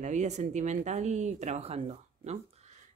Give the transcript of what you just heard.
La vida sentimental trabajando, ¿no?